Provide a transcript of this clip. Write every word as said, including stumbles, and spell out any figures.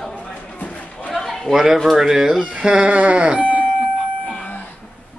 Whatever it is.